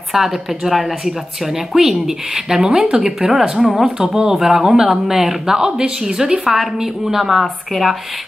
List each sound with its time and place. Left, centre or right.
0.1 s a woman's voice: centre
6.4 s a woman's voice: centre